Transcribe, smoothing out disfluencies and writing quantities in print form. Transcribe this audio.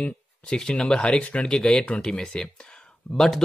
16 number हर एक student के गए 20 में से। बट।